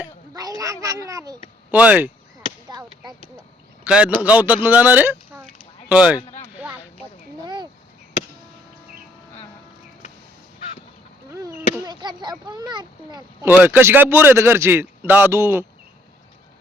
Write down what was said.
बैला जाणार आहे. होय. गावतात. काय गावतात जाणार आहे? होय. वाटत नाही. मी कसं पण मारणार. होय, कशी काय पोर आहेत घरची दादू?